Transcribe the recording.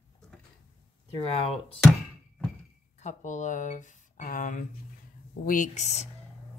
throughout a couple of weeks.